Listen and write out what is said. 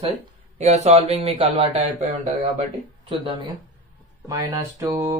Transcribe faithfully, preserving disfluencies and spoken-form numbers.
ఇక సాల్వింగ్ మీకు అలవాటు అయిపోయి ఉంటుంది కాబట్టి చూద్దాం. ఇక మైనస్ టూ.